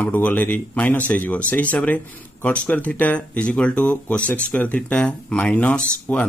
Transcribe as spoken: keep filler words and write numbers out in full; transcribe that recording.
ପଟକୁ ଗଲେ ମାଇନସ୍ ହେଇଯିବ। ସେଇ ହିସାବରେ cot square theta is equal to cosec square theta minus one.